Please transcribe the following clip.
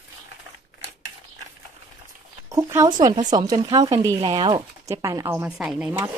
คลุกเคล้าส่วนผสมจนเข้ากันดีแล้วเจ๊ปันเอามาใส่ในหม้อ